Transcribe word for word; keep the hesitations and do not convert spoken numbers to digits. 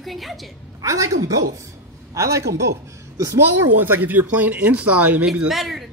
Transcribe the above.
You can catch it. I like them both. I like them both. The smaller ones, like if you're playing inside and maybe the It's better to